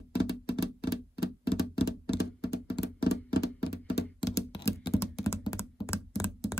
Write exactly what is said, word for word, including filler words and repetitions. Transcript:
(no speech)